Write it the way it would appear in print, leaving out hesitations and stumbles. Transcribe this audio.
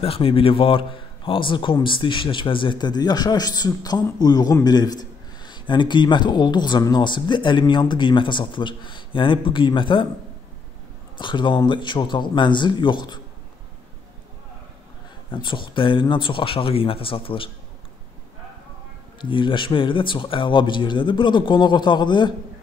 Mətbəx mebeli var. Hazır kombisi işlək vəziyyətdədir. Yaşayış üçün tam uyğun bir evdir. Yəni qiyməti olduqca münasibdir, əlimyandı qiymətə satılır. Yəni bu qiymətə Xırdalanda iki otaq mənzil yoxdur. Yəni çox dəyərindən çox aşağı qiymətə satılır. Yerləşmə yeri də çox əla bir yerdədir. Burada qonaq otağıdır.